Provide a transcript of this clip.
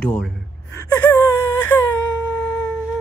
Idol.